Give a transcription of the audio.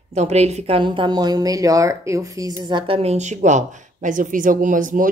Então, pra ele ficar num tamanho melhor, eu fiz exatamente igual. Mas eu fiz algumas